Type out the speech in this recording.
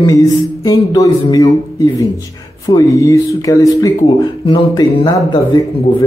Miss em 2020. Foi isso que ela explicou. Não tem nada a ver com o governo.